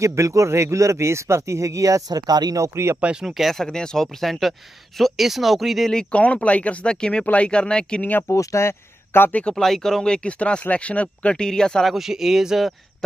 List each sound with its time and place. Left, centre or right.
0.0 s speech: right
3.2 s speech: centre
3.5 s speech: centre
6.1 s speech: left
8.3 s speech: left
9.3 s speech: left
9.6 s speech: centre; by 11.4 s left
11.4 s speech: centre
11.8 s speech: centre